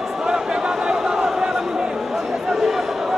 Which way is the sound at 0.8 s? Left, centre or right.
Centre.